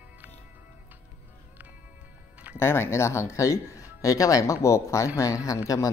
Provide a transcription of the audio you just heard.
Đây các bạn, đây là thần khí. Thì các bạn bắt buộc phải hoàn thành cho mình.